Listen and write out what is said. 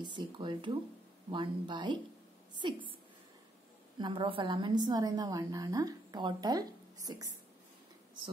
Is equal to 1 by 6. Number of elements എന്ന് പറയുന്ന 1 ആണ്, ടോട്ടൽ 6.